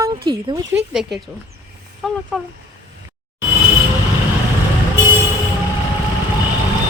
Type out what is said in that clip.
Monkey, তুমি ঠিক দেখেছো। চলো চলো।